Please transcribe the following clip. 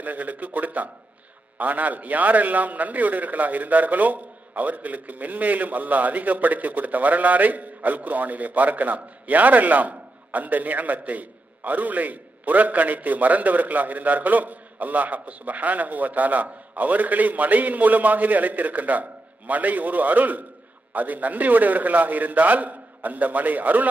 சிலர்களுக்கு கொடுத்தான். ஆனால் யாரெல்லாம் நன்றியுடையவர்களாக இருந்தார்களோ அவர்களுக்கு மென்மேலும் அல்லாஹ் அதிகப்படுத்தி கொடுத்த வரலாறை அல் குர்ஆனிலே பார்க்கலாம். யாரெல்லாம் அந்த நிஅமத்தை, அருளை புறக்கணித்து மறந்தவர்களாக இருந்தார்களோ அல்லாஹ் சுப்ஹானஹு வ தஆலா அவர்களை மழையின் மூலமாகவே அழைத்திருக்கின்றான். மழை ஒரு அருள், அது நன்றியுடையவர்களாக இருந்தால் அந்த மழை அருள்.